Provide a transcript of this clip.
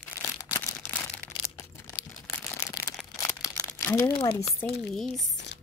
I don't know what it says.